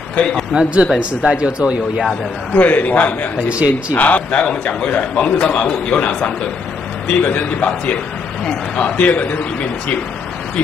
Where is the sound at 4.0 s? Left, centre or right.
Left.